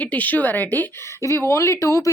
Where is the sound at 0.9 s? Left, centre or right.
Left.